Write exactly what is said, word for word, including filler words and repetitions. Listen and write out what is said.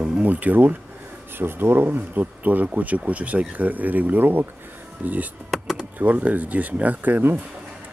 Мультируль. Все здорово. Тут тоже куча-куча всяких регулировок. Здесь твердое, здесь мягкое. Ну,